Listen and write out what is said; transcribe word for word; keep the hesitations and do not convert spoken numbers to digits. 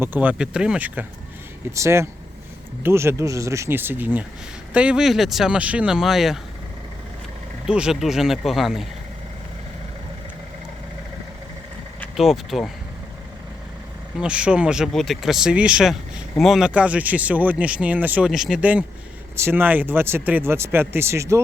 Бокова підтримочка. І це дуже-дуже зручні сидіння. Та і вигляд ця машина має дуже-дуже непоганий. Тобто, ну що може бути красивіше? Умовно кажучи, сьогоднішній, на сьогоднішній день ціна їх двадцять три — двадцять п'ять тисяч доларів.